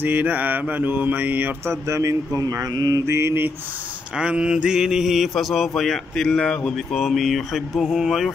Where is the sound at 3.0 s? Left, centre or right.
Right.